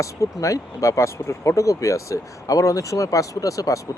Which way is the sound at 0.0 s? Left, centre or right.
Left.